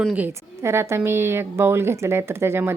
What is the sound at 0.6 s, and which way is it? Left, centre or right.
A woman's voice, right.